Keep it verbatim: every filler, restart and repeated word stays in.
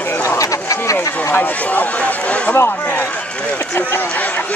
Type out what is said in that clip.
Teenager in high school. Come on, man.